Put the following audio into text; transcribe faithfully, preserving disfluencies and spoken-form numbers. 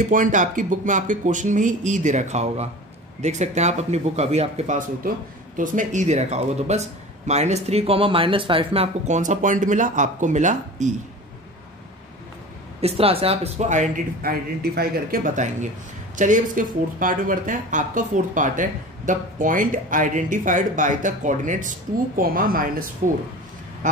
Point आपकी book में आपके क्वेश्चन में ही ई दे रखा होगा, देख सकते हैं आप अपनी बुक अभी आपके पास हो तो, तो उसमें ई दे रखा होगा। तो बस minus three comma minus five में आपको कौन सा पॉइंट मिला, आपको मिला ई। इस तरह से आप इसको आइडेंटिफाई करके बताएंगे। चलिए अब इसके फोर्थ पार्ट में बढ़ते हैं। आपका फोर्थ पार्ट है the point identified by the coordinates two comma minus four.